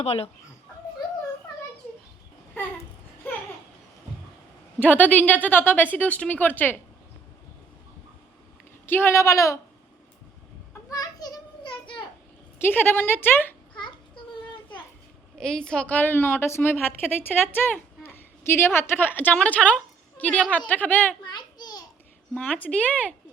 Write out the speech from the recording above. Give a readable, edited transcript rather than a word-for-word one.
বলো। যত দিন যাচ্ছে তত বেশি দুষ্টুমি করছে। কি হলো বলো? কি খেতে মন যাচ্ছে? এই সকাল 9টার সময় ভাত খেতে ইচ্ছে যাচ্ছে? কি দিয়ে ভাতটা খাবে? জামাটা ছাড়ো। কি দিয়ে ভাতটা খাবে? মাছ দিয়ে।